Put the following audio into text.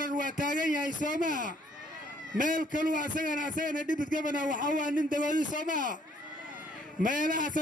Waa taagan yahay, soo maaha? Meel kaluu asagana deputy governor waxaa waa nin Dagoodi, soo maaha? Meelahaas.